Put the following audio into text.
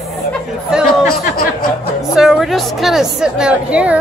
Be filmed. So we're just kind of sitting out here.